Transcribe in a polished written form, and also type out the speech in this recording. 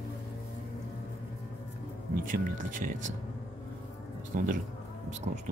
Ничем не отличается. В основном даже сказал, что.